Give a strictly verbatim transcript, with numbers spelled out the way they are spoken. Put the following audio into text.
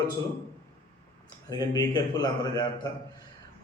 అందుకని be careful, అందరూ జాగ్రత్త.